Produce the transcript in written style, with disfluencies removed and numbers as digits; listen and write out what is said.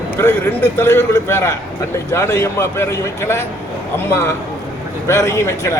பிறகு 2 தலைவர்களும் பேரா, அன்னை ஜானகி அம்மா பேரையும் வைக்கல, அம்மா பேரையும் வைக்கல.